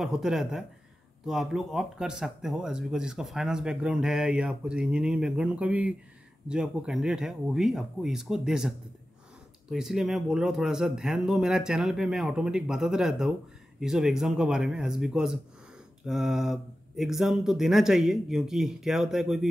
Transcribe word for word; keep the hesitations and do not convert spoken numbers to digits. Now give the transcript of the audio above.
होते रहता है, तो आप लोग ऑप्ट कर सकते हो, एज because इसका फाइनेंस बैकग्राउंड है या आपको जो इंजीनियरिंग बैकग्राउंड का भी जो आपको कैंडिडेट है वो भी आपको इसको दे सकते थे। तो इसलिए मैं बोल रहा हूँ थोड़ा सा ध्यान दो, मेरा चैनल पे मैं ऑटोमेटिक बताता रहता हूँ ये सब एग्ज़ाम के बारे में, as because exam तो देना चाहिए, क्योंकि क्या होता है कोई कोई।